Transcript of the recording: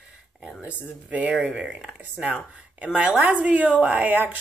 And this is very, very nice. Now, in my last video, I